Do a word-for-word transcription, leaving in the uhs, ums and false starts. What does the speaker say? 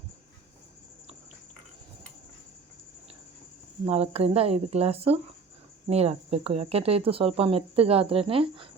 ನಾಲ್ಕರಿಂದ ಐದು ಗ್ಲಾಸು ನೀರು ಹಾಕಬೇಕು. ಯಾಕೆಂದರೆ ಇದು ಸ್ವಲ್ಪ ಮೆತ್ತಗಾದ್ರೇ.